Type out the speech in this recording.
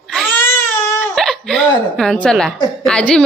हा, चला आजी.